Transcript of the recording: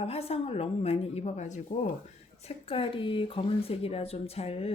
화상을 너무 많이 입어가지고 색깔이 검은색이라 좀 잘.